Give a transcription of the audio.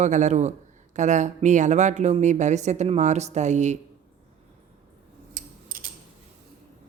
కదా! మీ అలవాట్లు మీ భవిష్యత్తును మారుస్తాయి.